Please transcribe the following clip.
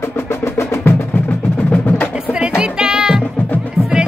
Estrellita.